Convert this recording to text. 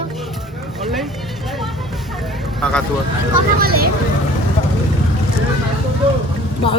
কাকাতুয়া। কথা বলে।